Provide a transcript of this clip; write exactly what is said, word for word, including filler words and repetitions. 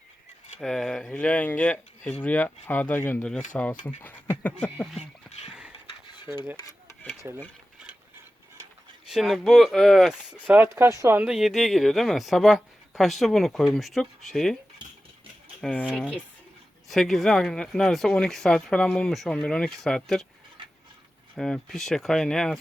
Ee, Hülya yenge Ebru'ya ağda gönderiyor sağ olsun. Şöyle geçelim. Şimdi bu e, saat kaç şu anda? yediye geliyor değil mi? Sabah kaçta bunu koymuştuk şeyi? Ee, sekiz. sekize neredeyse on iki saat falan bulmuş. on bir on iki saattir. E, pişe kaynaya. En